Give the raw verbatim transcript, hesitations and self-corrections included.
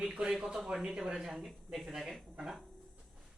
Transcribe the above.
Hit করে কত point নিতে পারে জাহাঙ্গীর, দেখতে থাকেন আপনারা।